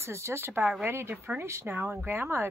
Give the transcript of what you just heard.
This is just about ready to furnish now, and Grandma